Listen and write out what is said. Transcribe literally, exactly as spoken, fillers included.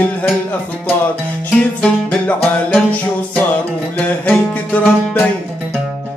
هالأخطار، شفت بالعالم شو صار ولهيك تربيت.